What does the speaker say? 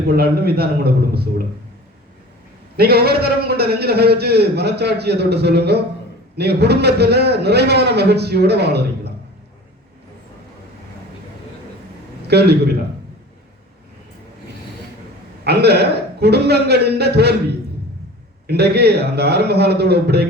கொள்ளாண்டும் இதுதான் உங்களோட குடும்ப சூழல். நீங்க ஒவ்வொரு தரமும் கொண்ட நெஞ்சில கை வச்சு மனச்சாட்சியை தொட்டு சொல்லுங்க, நீங்க குடும்பத்துல நிறைவான மகிழ்ச்சியோட வாழுறீங்களா? கேள்விக்குறிதான். அந்த குடும்பங்களின் தோல்வி இன்றைக்கு அந்த ஆரம்ப காலத்தோட ஒப்படை.